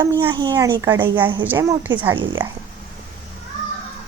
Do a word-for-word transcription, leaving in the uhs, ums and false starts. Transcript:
कमी आहे आणि कढई आहे जे मोठी झालेली आहे.